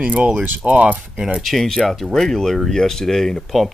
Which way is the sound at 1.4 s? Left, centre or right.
Centre.